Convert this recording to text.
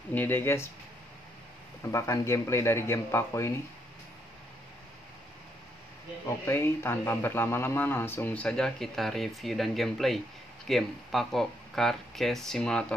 Ini deh guys, penampakan gameplay dari game Packo ini. Oke, tanpa berlama-lama langsung saja kita review dan gameplay game Packo Car Case Simulator.